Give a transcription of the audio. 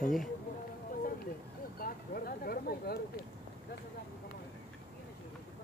जी।